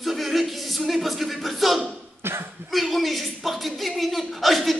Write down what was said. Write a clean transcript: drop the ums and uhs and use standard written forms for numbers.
Vous avez réquisitionné parce qu'il n'y avait personne. Mais on est juste parti 10 minutes acheter.